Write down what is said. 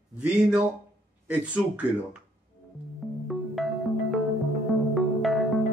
Vino e zucchero.